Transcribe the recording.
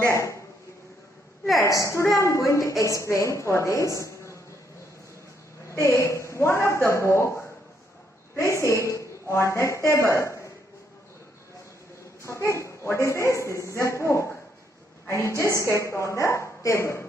There. Today I am going to explain for this. Take one of the book, place it on the table. Okay, what is this? This is a book and you just kept on the table.